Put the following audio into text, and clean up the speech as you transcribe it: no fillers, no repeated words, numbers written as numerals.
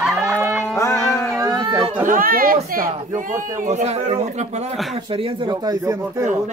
Ah, ahí está la cosa. Yo corté uno, o sea, en otras palabras, con experiencia lo está diciendo usted.